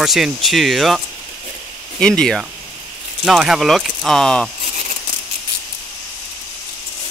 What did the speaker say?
To India. Now have a look.